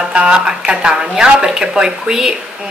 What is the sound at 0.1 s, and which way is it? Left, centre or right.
A woman's voice, right.